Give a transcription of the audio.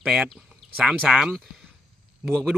8 3 3 บวกไป